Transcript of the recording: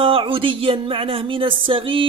تصاعديا، معناه من الصغير.